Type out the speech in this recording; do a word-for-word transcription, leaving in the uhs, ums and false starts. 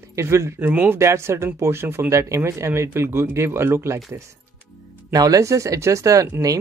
It will remove that certain portion from that image and it will go give a look like this. Now let's just adjust the name.